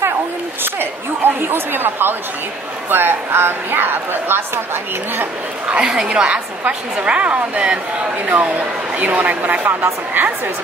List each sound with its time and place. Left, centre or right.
0.7 s speech: right
5.7 s a woman's voice: centre
8.3 s a woman's voice: right
9.6 s a woman's voice: right